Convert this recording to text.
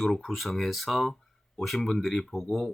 구성해서 오신 분들이 보고.